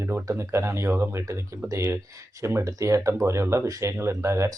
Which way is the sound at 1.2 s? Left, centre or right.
Right.